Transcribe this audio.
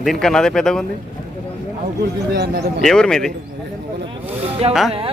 దీనికన్నా అదే పెద్దగా ఉంది. ఏ ఊరు మీది? ఆ?